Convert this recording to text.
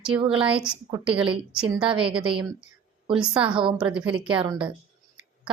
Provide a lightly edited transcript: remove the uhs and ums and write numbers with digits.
ആക്റ്റീവുകളായ കുട്ടികളിൽ ചിന്താവേഗതയും ഉത്സാഹവും പ്രതിഫലിക്കാറുണ്ട്.